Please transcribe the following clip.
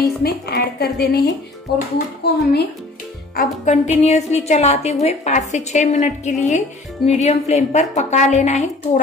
इसमें ऐड कर देने हैं और दूध को हमें अब कंटिन्यूअसली चलाते हुए 5 से 6 मिनट के लिए मीडियम फ्लेम पर पका लेना है। थोड़ा।